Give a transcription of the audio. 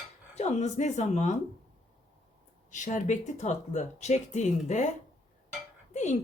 Canınız ne zaman şerbetli tatlı çektiğinde deyin.